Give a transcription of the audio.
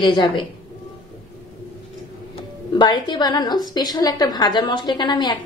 যাবে। বাড়িতে বানানো স্পেশাল একটা ভাজা মশলা এখানে আমি 1